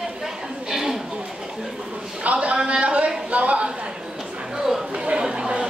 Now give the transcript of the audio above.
เอาจะเอายังไงล่ะเฮ้ยเราอะ